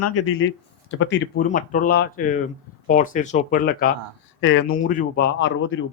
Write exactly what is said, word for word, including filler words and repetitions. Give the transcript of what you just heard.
ഗതിയിൽ ഇപ്പൊ തിരുപ്പൂർ മറ്റുള്ള ഹോൾസെയിൽ ഷോപ്പുകളിലൊക്കെ ആ. ഏ, നൂറ് രൂപ, അറുപത് രൂപ.